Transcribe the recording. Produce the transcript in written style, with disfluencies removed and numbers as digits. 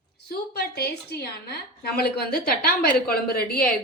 Super டேஸ்டியான நம்மளுக்கு வந்து தட்டாம்பயிறு குழம்பு ரெடி ஆயிடுச்சு.